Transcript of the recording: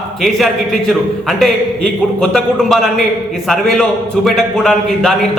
కేసీఆర్ కిట్లు ఇచ్చారు. అంటే ఈ కొత్త కుటుంబాలన్నీ ఈ సర్వేలో చూపెట్టకపోవడానికి దాని.